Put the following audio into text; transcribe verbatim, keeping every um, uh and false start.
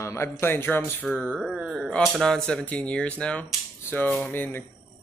Um, I've been playing drums for off and on seventeen years now. So, I mean,